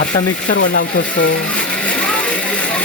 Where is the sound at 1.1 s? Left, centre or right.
Centre.